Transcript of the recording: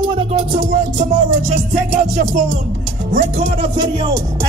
Want to go to work tomorrow, just take out your phone, record a video.